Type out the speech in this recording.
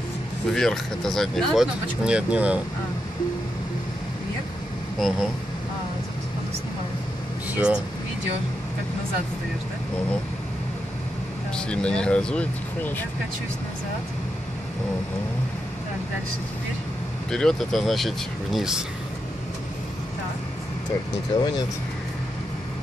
Вверх это задний ход. Кнопочку? Нет, не надо. А. Вверх? Угу. А, вот оно снималось. Всё. Есть видео, как назад сдаешь, да? Угу. Так, сильно не газуй, тихонечко. Я качусь назад. Угу. Так, дальше теперь. Вперед это значит вниз. Так. Так, никого нет.